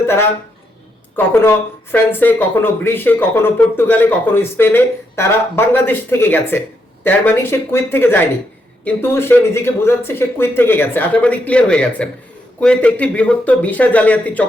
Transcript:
তারা কখনো ফ্রান্সে, কখনো গ্রিসে, কখনো পর্তুগালে, কখনো স্পেনে, তারা বাংলাদেশ থেকে গেছে। তার মানে সে কুয়েত থেকে যায়নি, কিন্তু সে নিজেকে বোঝাচ্ছে সে কুয়েত থেকে গেছে। আশাবাদী ক্লিয়ার হয়ে গেছেন। কুয়েত একটি বৃহত্তর ভিসা জালিয়াতি চক্র।